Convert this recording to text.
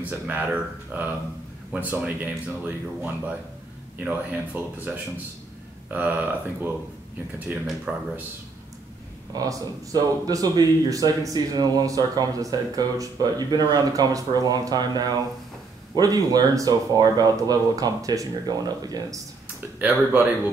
That matter when so many games in the league are won by a handful of possessions. I think we'll continue to make progress. Awesome. So this will be your second season in the Lone Star Conference as head coach, but you've been around the conference for a long time now. What have you learned so far about the level of competition you're going up against? Everybody will